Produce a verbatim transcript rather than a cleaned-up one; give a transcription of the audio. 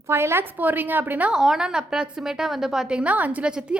Five lakhs போடுறீங்க அப்படின்னா on and அப்ராக்சிமேட்டாக வந்து பார்த்தீங்கன்னா அஞ்சு லட்சத்தி.